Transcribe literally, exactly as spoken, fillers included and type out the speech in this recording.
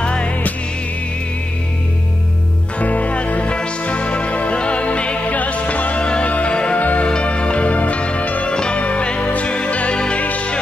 Gather us together, make us one again. Trumpet to the nation.